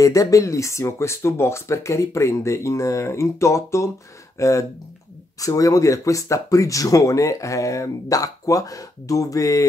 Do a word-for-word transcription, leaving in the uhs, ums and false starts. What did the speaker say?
Ed è bellissimo questo box perché riprende in, in toto, eh, se vogliamo dire, questa prigione eh, d'acqua dove